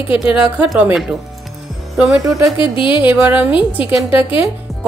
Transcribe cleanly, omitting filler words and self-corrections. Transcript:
কেটে রাখা টমেটোটাকে দিয়ে এবার আমি চিকেনটাকে।